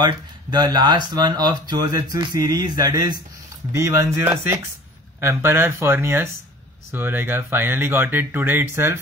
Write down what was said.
The last one of Chouzetsu series, that is B106 Emperor Forneus. So like I finally got it today itself.